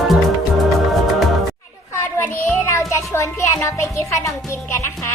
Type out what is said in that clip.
ทุกคนวันนี้เราจะชวนพี่อนนท์ไปกินขนมจีนกันนะคะ